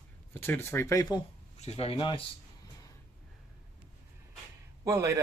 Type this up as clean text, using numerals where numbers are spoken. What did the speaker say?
For 2 to 3 people, which is very nice. Well laid.